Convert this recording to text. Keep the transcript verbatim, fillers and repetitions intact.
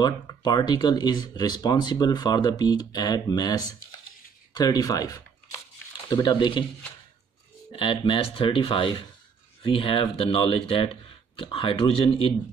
What particle is responsible for the peak at mass thirty-five? तो बेटा आप देखें, at mass thirty-five we have the knowledge that hydrogen it.